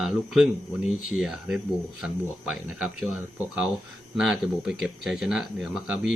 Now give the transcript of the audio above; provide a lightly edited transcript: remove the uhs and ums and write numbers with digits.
ลูกครึ่งวันนี้เชียร์เรดบูลซัลซ์บวร์กไปนะครับเชื่อว่าพวกเขาน่าจะบุกไปเก็บชัยชนะเหนือมัคคาบี้